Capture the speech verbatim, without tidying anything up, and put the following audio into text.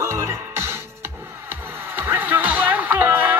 Crypto and